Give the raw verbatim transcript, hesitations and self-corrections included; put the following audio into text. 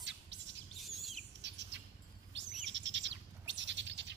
(no speech)